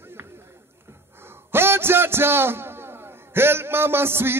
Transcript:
Oh, Jah Jah, help Mama Sweet.